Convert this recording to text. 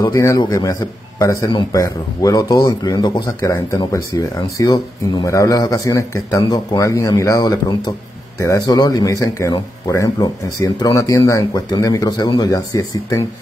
Tiene algo que me hace parecerme un perro. Huelo todo, incluyendo cosas que la gente no percibe. Han sido innumerables las ocasiones que estando con alguien a mi lado le pregunto, ¿te da ese olor? Y me dicen que no. Por ejemplo, si entro a una tienda en cuestión de microsegundos, ya si existen